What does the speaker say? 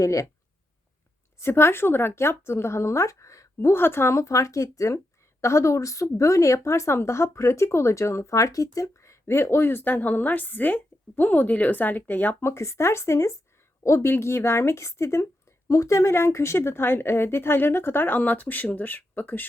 Sipariş olarak yaptığımda hanımlar bu hatamı fark ettim. Daha doğrusu böyle yaparsam daha pratik olacağını fark ettim. Ve o yüzden hanımlar size bu modeli özellikle yapmak isterseniz o bilgiyi vermek istedim. Muhtemelen köşe detaylarına kadar anlatmışımdır. Bakın.